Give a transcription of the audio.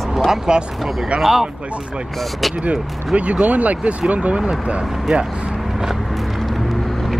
Well, I'm claustrophobic. I don't go in places like that. What'd you do? Wait, you go in like this. You don't go in like that. Yeah.